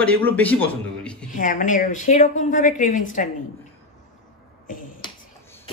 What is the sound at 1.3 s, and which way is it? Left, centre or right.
A woman's voice, left.